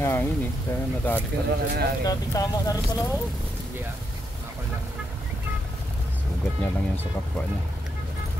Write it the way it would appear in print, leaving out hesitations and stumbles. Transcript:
Hangin eh. Kaya nadali pa rin siya. Dating tama na rin pala oh. Hindi ah. Ako lang. Sugat niya lang yan sa kapwa niya.